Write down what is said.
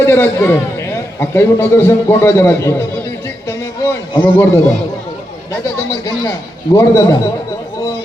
રાજા રાજ કરે? આ કયું નગર છે ને કોણ રાજા રાજ કરે? બધું ઠીક, તમે કોણ? અમે ગોર દાદા. દાદા તમારા ઘરના? ગોર દાદા. ઓ.